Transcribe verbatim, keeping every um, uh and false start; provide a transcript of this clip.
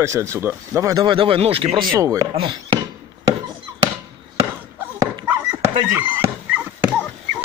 Отсюда. Давай, давай, давай, ножки просовывай. А ну. Отойди.